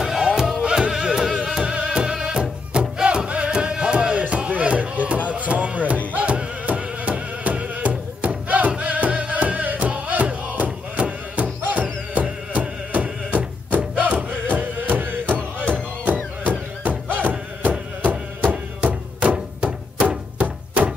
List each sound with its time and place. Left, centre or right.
0.0 s music: centre; by 20.9 s right